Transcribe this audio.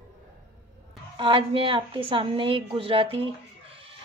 आज मैं आपके सामने एक गुजराती।